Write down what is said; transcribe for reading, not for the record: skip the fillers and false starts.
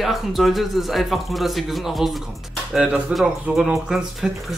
Achten solltet, ist einfach nur, dass ihr gesund nach Hause kommt. Das wird auch sogar noch ganz fett.